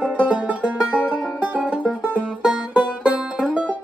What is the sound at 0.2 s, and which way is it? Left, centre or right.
Music, right.